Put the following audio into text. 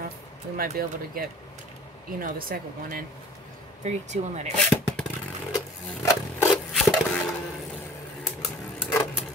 We might be able to get, you know, the second one in. 3, 2, 1, let it rip.